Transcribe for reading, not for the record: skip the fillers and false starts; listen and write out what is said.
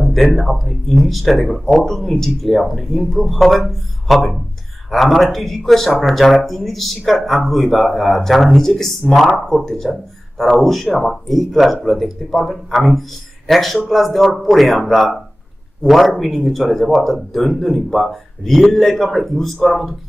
দেন আপনি ইংলিশটা দেখবেন অটোমেটিকলি আপনি ইমপ্রুভ হবেন। আর আমার একটি রিকোয়েস্ট, আপনার যারা ইংরেজি শেখার আগ্রহী বা যারা নিজেকে স্মার্ট করতে চান, তারা অবশ্যই আমার এই ক্লাসগুলো দেখতে পারবেন। আমি 100 ক্লাস দেওয়ার পরে আমরা ওয়ার্ড মিনিং এ চলে যাব, অর্থাৎ দৈনন্দিন বা রিয়েল লাইফে আমরা ইউজ করার মতো।